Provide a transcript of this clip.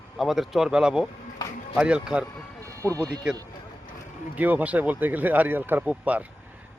আমাদের চর বেলাবো আড়িয়াল খাঁর পূর্ব দিকের, গেয় ভাষায় বলতে গেলে আড়িয়াল খাঁর পূব পার।